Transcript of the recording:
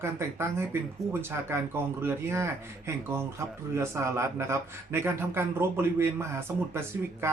การแต่งตั้งให้เป็นผู้บัญชาการกองเรือที่ 5 แห่งกองทัพเรือสหรัฐนะครับ ในการทำการรบบริเวณมหาสมุทรแปซิฟิกกล